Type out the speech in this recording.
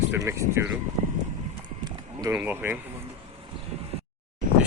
Göstermek istiyorum. Durun bakayım.